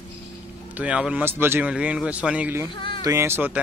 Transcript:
तो यहाँ पर मस्त बजरी मिल गई इनको सोने के लिए, तो यहीं सोते हैं।